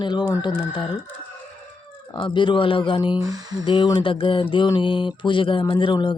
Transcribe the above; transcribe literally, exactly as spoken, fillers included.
నిల్వ ఉంటుందంటారు. బీరువాలో కానీ, దేవుని దగ్గర, దేవుని పూజ మందిరంలో.